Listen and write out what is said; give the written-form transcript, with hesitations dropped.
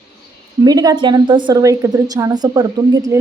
मीठ घातल्यानंतर सर्व एकत्रित छान असं परतून घेतलेलं.